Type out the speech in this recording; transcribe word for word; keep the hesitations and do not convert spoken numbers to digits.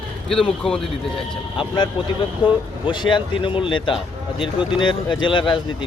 কিন্তু মুখ্যমন্ত্রী দিতে চাইছেন। আপনার প্রতিপক্ষ বসিয়ান তৃণমূল নেতা, দীর্ঘদিনের জেলার রাজনীতি।